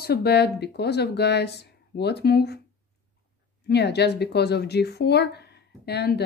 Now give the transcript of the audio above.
So bad because of, guys, what move? Yeah, just because of g4, and